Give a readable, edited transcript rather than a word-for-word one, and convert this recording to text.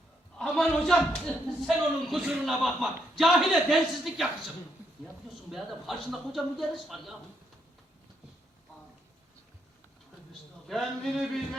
Aman hocam, sen onun kusuruna bakma. Cahile densizlik yakışır. Ne yapıyorsun be adam? Karşında koca müderris var ya. Kendini bilme.